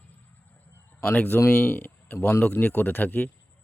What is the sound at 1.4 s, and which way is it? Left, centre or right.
Speech, left.